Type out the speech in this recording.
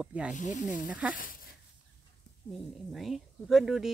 ใหญ่นิดนึงนะคะ นี่เห็นไหมเพื่อนดูดี